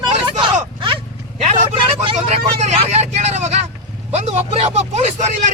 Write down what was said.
ಪೊಲೀಸ್ನವರು ಯಾರೋ ಒಬ್ರು ತೊಂದರೆ ಕೊಡ್ತಾರೆ. ಯಾರು ಯಾರು ಕೇಳಾರ ಅವಾಗ? ಬಂದು ಒಬ್ಬರೇ ಒಬ್ಬ ಪೊಲೀಸ್ನವರು ಇಲ್ಲ.